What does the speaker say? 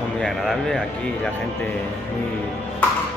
Muy agradable, aquí la gente muy